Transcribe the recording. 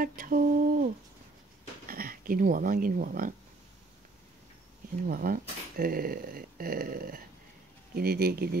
ทู กินหัวบ้างกินหัวบ้าง กินหัวบ้างเออเออ กินดีๆกิน